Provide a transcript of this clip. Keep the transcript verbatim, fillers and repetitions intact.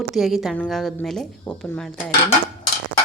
ಪೂರ್ತಿಯಾಗಿ ತಣ್ಣಗಾದ್ಮೇಲೆ ಓಪನ್ ಮಾಡ್ತಾ ಇದ್ದೀನಿ.